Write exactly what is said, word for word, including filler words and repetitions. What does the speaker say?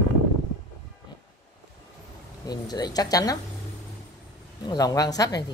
Nhìn đấy chắc chắn lắm. Dòng gang sắt này thì.